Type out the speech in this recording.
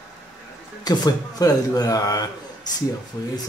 ¿Qué fue? Fuera de lugar. Sí, a fuerza.